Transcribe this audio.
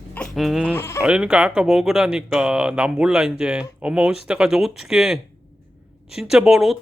아니, 그러니까 아까 먹으라니까. 난 몰라, 이제. 엄마 오실 때까지 어떻게. 진짜 뭘.